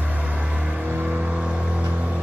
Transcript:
(no speech)